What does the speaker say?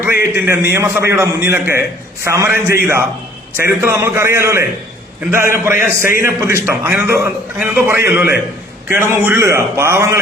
സെക്രട്ടേറിയറ്റിന്റെ നിയമസഭയുടെ മുന്നിലൊക്കെ സമരം ചെയ്ത ചരിത്രം നമ്മൾക്കറിയാലോ അല്ലെ? എന്താ അതിനെ പറയാ, ശയനപ്രദക്ഷിണം, അങ്ങനെ എന്തോ പറയല്ലോ അല്ലെ? കിടന്ന് ഉരുളുക പാവങ്ങൾ.